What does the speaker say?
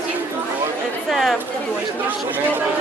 Це художня школа.